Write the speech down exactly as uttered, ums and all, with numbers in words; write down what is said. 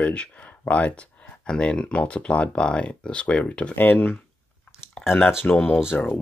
Right? And then multiplied by the square root of n, and that's normal zero.